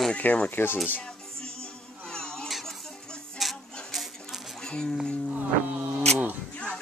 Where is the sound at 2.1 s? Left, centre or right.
Left.